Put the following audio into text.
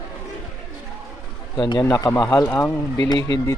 Ganyan nakamahal ang bilihin dito.